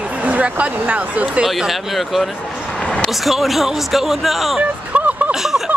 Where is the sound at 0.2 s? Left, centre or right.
Right.